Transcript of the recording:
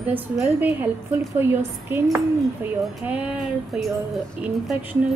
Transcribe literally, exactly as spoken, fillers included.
This will be helpful for your skin, for your hair, for your infectional.